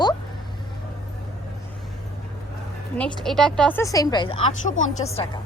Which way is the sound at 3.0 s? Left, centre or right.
Centre.